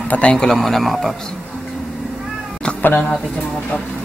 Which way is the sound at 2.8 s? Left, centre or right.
Left.